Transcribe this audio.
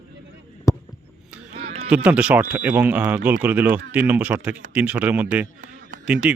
দুর্দান্ত শট এবং গোল করে দিল 3 নম্বর শট থেকে। 3 শটের মধ্যে 3টি।